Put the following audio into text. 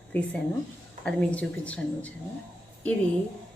తీసాను, అది మీకు చూపించడానికి వచ్చాను. ఇది.